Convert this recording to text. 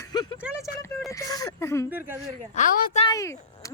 चला चला पिवड्या, चला. दुर्गा दुर्गा. अहो ताई.